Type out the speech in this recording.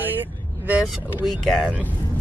This weekend.